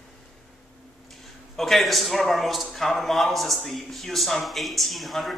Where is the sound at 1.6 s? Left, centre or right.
Centre.